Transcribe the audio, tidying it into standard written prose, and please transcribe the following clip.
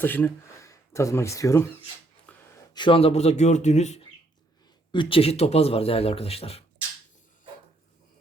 Taşını tanıtmak istiyorum. Şu anda burada gördüğünüz 3 çeşit topaz var değerli arkadaşlar.